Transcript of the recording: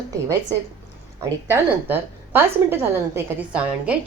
ठेवायचे आणि त्यानंतर 5 मिनटं झाल्यानंतर एखादी चाळण घ्यायची.